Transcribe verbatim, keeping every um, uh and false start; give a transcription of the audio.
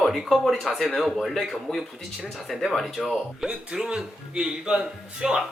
리커버리 자세는 원래 견봉이 부딪히는 자세인데 말이죠. 이거 들으면 이게 일반 수영.